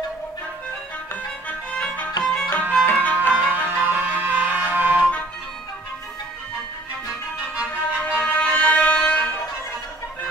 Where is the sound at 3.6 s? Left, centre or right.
Centre.